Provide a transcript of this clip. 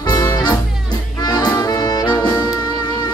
(no speech)